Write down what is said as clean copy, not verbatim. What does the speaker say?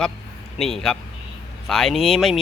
ครับ นี่ครับ สายนี้ไม่มี